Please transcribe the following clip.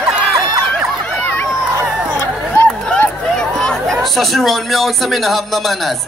So she run me out, so me not have no manners.